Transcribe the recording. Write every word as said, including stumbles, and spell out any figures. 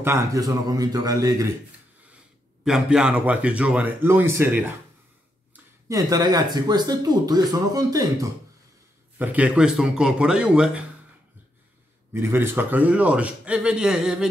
Io sono convinto che Allegri pian piano qualche giovane lo inserirà. Niente ragazzi, questo è tutto, io sono contento perché questo è un colpo da Juve, mi riferisco a Kaio Jorge, e vedi, e vedi.